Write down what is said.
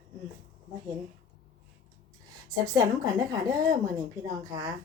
บ่เห็น แซ่บๆ นำกันเด้อค่ะเด้อ มื้อนี้พี่น้องค่ะ